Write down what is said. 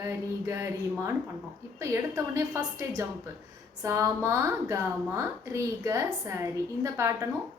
ரி க ரிமான்னு பண்ணோம். இப்போ எடுத்த உடனே ஃபஸ்ட்டே ஜம்ப்பு சாமா கமா ரி க சரி, இந்த பேட்டர்னும்.